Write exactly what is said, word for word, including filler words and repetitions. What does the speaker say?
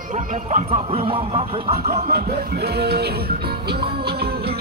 Tukupata bwimwamba akome bebe.